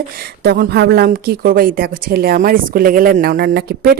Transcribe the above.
তখন ভাবলাম কি করবো, এই দেখো ছেলে আমার স্কুলে গেলেন না, ওনার নাকি পেটে।